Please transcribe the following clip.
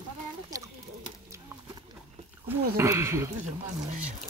¿Cómo va a ser lapicero? Tú eres hermano, ¿eh?